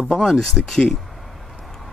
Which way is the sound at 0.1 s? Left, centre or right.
Centre.